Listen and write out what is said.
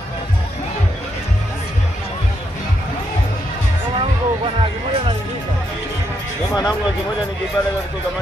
Mwanangu laki moja nikipata kutoka.